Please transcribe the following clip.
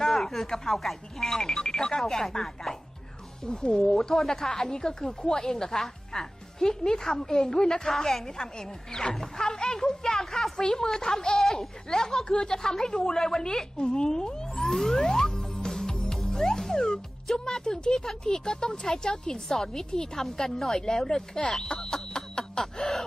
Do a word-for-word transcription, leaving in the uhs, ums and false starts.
ก็คือกะเพราไก่พริกแห้งแล้วก็แกงป่าไก่ โอ้โหโทษนะคะ อันนี้ก็คือคั่วเองเหรอคะ ค่ะ พริกนี่ทำเองด้วยนะคะ แกงนี่ทำเองทุกอย่างเลยค่ะ ทำเองทุกอย่างค่ะฝีมือทำเอง แล้วก็คือจะทำให้ดูเลยวันนี้อื้อหือ จุมมาถึงที่ทั้งทีก็ต้องใช้เจ้าถิ่นสอนวิธีทำกันหน่อยแล้วเลยค่ะ